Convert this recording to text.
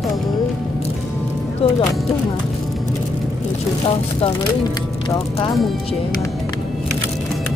Strawberry tôi giỏi chứ mà thì chủ tao strawberry đó cá mùi chế mà.